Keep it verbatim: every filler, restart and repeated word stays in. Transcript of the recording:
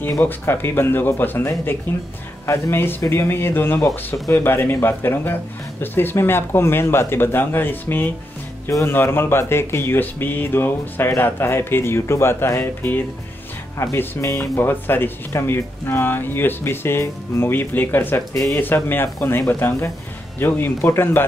ये बॉक्स काफ़ी बंदों को पसंद है, लेकिन आज मैं इस वीडियो में ये दोनों बॉक्स के बारे में बात करूंगा। दोस्तों इसमें मैं आपको मेन बातें बताऊंगा। इसमें जो नॉर्मल बात है कि U S B दो साइड आता है, फिर यूट्यूब आता है, फिर आप इसमें बहुत सारी system U S B से मूवी प्ले कर सकते हैं। ये सब मैं आपको नहीं बताऊंगा। जो इम्पोर्टेंट बात।